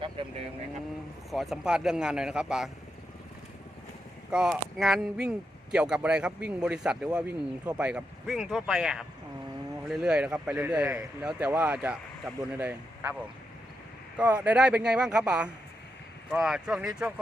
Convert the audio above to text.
ครับเดิมๆเลยครับ ขอสัมภาษณ์เรื่องงานหน่อยนะครับป๋า ก็งานวิ่งเกี่ยวกับอะไรครับ วิ่งบริษัทหรือว่าวิ่งทั่วไปครับ วิ่งทั่วไปอะครับ อ๋อเรื่อยๆนะครับไปเรื่อยๆ แล้วแต่ว่าจะจับโดนอะไร ครับผม ก็ได้เป็นไงบ้างครับป๋า ก็ช่วงนี้ช่วง